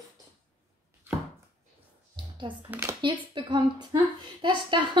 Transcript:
Das kommt. Jetzt bekommt der Staub.